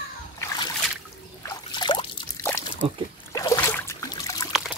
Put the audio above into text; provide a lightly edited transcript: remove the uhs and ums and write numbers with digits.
Okay.